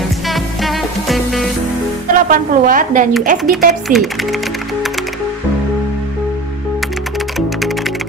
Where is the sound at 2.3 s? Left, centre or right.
Right.